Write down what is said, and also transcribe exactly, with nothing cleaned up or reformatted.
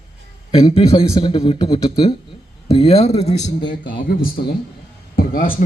N P ഫൈസലിന്റെ വീട്ടുമുറ്റത്ത് P R രതീഷിന്റെ കാവ്യപുസ്തകം പ്രകാശനം.